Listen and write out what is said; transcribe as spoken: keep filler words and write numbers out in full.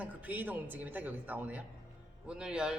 그 비이동 움직임이 딱 여기서 나오네요. 문을 열.